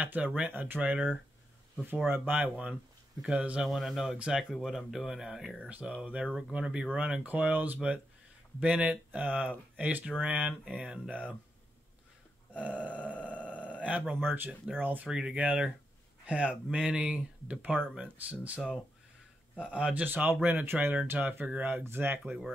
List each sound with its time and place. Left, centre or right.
0.0 s speech: centre
0.6 s speech: right
2.5 s speech: centre
3.6 s speech: centre
6.3 s speech: centre
11.1 s speech: right
12.5 s speech: centre
13.7 s a sound: centre
14.2 s speech: right
15.0 s speech: centre
19.6 s speech: centre; by 22.3 s right